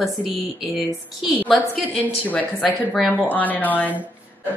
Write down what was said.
Simplicity is key. Let's get into it because I could ramble on and on.